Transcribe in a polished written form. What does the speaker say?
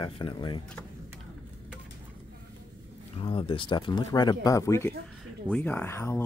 Definitely. All of this stuff. And look right above. We got Halloween.